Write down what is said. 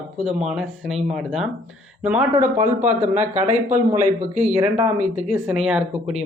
அற்புதமான சினை மாடு தான். இந்த மாட்டோட பல் பார்த்தோம்னா கடைப்பல் முளைப்புக்கு இரண்டாம் ஈத்துக்கு சினையாக இருக்கக்கூடிய.